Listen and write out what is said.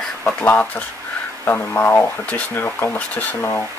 Wat later dan normaal. Het is nu ook ondertussen al.